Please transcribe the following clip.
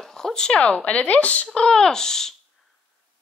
Goed zo. En het is roze.